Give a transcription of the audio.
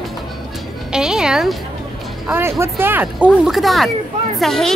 And, all right, what's that? Oh, look at that. It's a